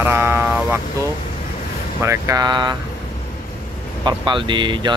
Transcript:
Waktu mereka perpal di Jalan.